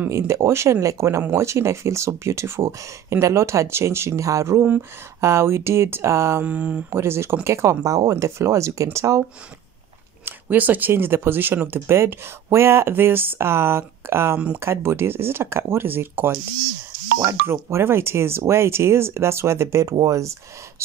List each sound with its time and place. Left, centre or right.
0.3 s speech: right
6.4 s speech: centre
6.9 s speech: right
7.8 s speech: right
10.2 s speech: right